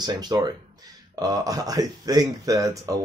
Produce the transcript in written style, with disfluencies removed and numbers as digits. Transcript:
Same story. I think that a